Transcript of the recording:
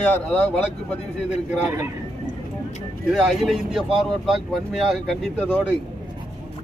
அதாவது வழக்கு பதிவு செய்திருக்கிறார்கள். இதை அகில இந்திய ஃபார்வர்ட் பிளாக் வன்மையாக கண்டித்ததோடு.